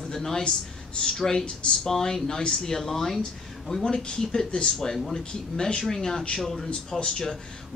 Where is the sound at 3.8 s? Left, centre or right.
Centre.